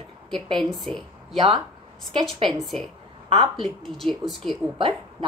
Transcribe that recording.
के पेन से या स्केच पेन से आप लिख दीजिए उसके ऊपर।